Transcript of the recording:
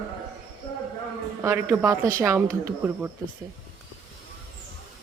আর একটু বাতাসে আম ধুপধুপ করে পড়তেছে।